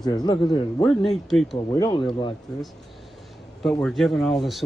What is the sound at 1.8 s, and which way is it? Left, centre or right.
Speech, centre.